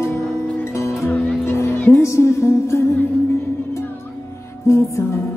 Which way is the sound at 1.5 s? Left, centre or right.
Left.